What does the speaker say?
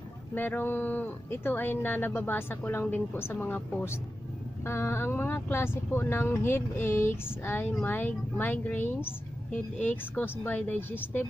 Merong, ito ay nababasa ko lang din po sa mga post. Ang mga klase po ng headaches ay migraines, headaches caused by digestive